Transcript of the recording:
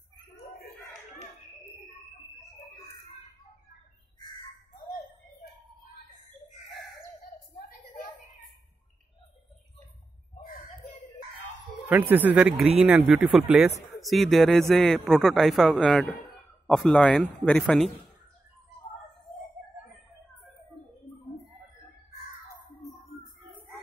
Friends, this is very green and beautiful place. See, there is a prototype of lion, very funny.